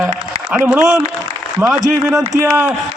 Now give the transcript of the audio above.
आणि म्हणून माझी विनंती आहे.